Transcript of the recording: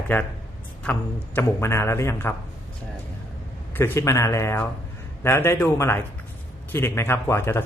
จะทำจมูกมานานแล้วหรือยังครับ ใช่ครับ คือคิดมานานแล้ว แล้วได้ดูมาหลาย คลินิกไหมครับ กว่าจะตัด